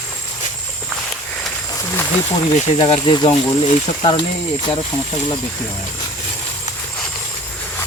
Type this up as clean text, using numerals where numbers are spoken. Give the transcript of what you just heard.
যে পরিবেশ, এই জায়গার যে জঙ্গল, এইসব কারণে এতে আরও সমস্যাগুলো বেশি হয়।